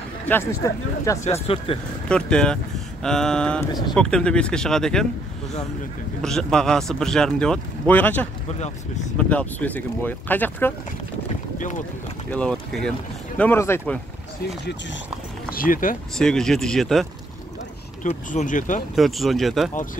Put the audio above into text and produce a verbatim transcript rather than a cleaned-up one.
Жасы неште? Жас? Жас төртте. Төртте. Ә, көктемде беске шығады екен. Бір жарым миллион теңге. Бір, бағасы бір жарым деп отыр. Бойы қанша? Бір де алпыс бес. Бір де алпыс бес екен бойы. Қай жақтікі? Беловодтікі. Беловодтікі екен. Нөміріңізді айтып қойың. Сегіз жеті жүз жеті. Сегіз жеті жеті. Төрт жүз он жеті. Төрт жүз он жеті. Алпыс.